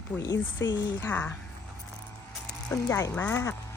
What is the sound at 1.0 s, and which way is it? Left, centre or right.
Speech, centre.